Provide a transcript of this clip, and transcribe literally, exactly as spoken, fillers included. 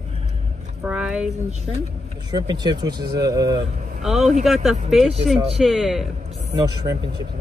Fries and shrimp. Shrimp and chips, which is a... Uh, Oh, he got the fish and out. chips. No, shrimp and chips.